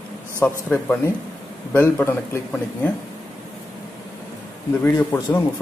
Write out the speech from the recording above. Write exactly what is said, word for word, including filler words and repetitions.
Subscribe பண்ணி bell பட்டனை click பண்ணிக்கோங்க. இந்த வீடியோ பிடிச்சதுன்னா உங்கள்